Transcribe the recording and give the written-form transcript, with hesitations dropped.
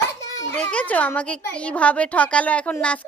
দেখেছো আমাকে কিভাবে ঠকালো এখন নাচ।